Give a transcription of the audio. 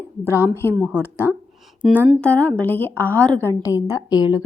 ಬ್ರಾಹ್ಮಿ ಮುಹೂರ್ತ. ನಂತರ ಬೆಳಗ್ಗೆ 6 ಗಂಟೆಯಿಂದ 7.